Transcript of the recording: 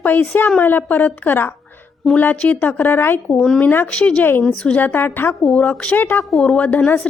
पैसे आम्हाला परत करा. मुलाची तक्रार ऐकून मीनाक्षी जैन, सुजाता ठाकूर, अक्षय ठाकूर व धनश्री.